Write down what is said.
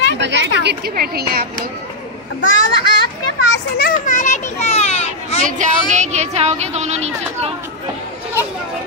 बगैर टिकट के बैठेंगे आप लोग। बाबा आपके पास है ना हमारा टिकट। गिर जाओगे, गिर जाओगे दोनों, नीचे उतरो।